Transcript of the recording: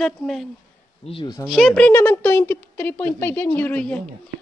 That man. 23 Siyempre naman 23.5 yan, euro yan.